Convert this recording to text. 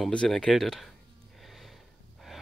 Ein bisschen erkältet.